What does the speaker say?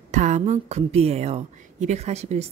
다음은 금비예요. 241.